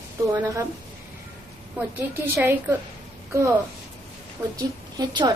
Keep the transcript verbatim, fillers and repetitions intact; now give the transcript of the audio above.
ตัวนะครับ หัว jig ที่ใช้ก็ก็หัว jig Headshot.